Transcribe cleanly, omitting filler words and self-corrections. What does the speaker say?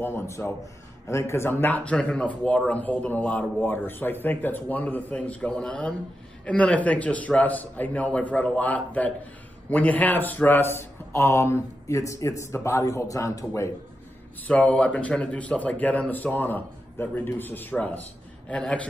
So I think because I'm not drinking enough water, I'm holding a lot of water. So I think that's one of the things going on. And then I think just stress. I know I've read a lot that when you have stress, it's the body holds on to weight. So I've been trying to do stuff like get in the sauna that reduces stress and exercise.